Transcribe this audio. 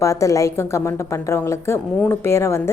பார்த்து லைக்கும் கமெண்ட்டும் பண்ணுறவங்களுக்கு 3 பேரை வந்து.